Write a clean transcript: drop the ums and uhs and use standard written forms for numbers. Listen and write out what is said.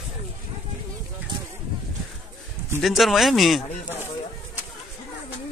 Danger mo ya mi.